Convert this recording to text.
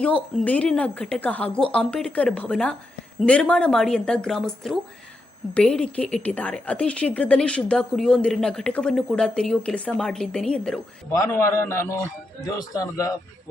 ನೀರಿನ ಘಟಕ ಹಾಗೂ ಅಂಬೇಡ್ಕರ್ ಭವನ ನಿರ್ಮಾಣ ಮಾಡಿ ಅಂತ ಗ್ರಾಮಸ್ಥರು ಬೇಡಿಕೆ ಇಟ್ಟಿದ್ದಾರೆ. ಅತಿ ಶೀಘ್ರದಲ್ಲಿ ಶುದ್ಧ ಕುಡಿಯೋ ನೀರಿನ ಘಟಕವನ್ನು ಕೂಡ ತೆರೆಯುವ ಕೆಲಸ ಮಾಡಲಿದ್ದೇನೆ ಎಂದರು. ಭಾನುವಾರ ನಾನು ದೇವಸ್ಥಾನದ.